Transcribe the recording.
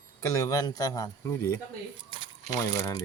ก็เลยแว่นสายพาน นี่ดิ ห้อยมาทาง